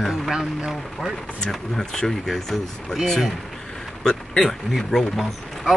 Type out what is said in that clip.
Round mill forts. Yeah, we're gonna have to show you guys those like soon. But anyway, we need to roll, Mom. Oh.